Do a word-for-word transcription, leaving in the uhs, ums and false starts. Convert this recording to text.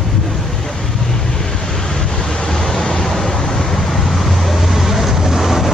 (no speech)